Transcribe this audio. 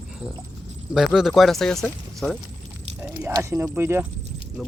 ভাই, আপনাদের কয়টা চাই আছে সরি? এই 80-90টা।